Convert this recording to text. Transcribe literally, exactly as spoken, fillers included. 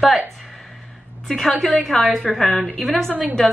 But to calculate calories per pound, even if something does